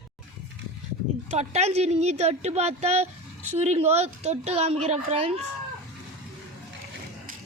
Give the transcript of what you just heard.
இது தொட்டாஞ்சினுங்கி தொட்டு பார்த்தா சுருங்கோ. தொட்டு காமிக்கிறேன் ஃப்ரெண்ட்ஸ்.